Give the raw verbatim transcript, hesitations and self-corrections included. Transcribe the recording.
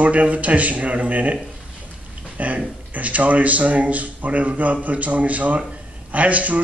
Short invitation here in a minute. And as Charlie sings whatever God puts on his heart, ask your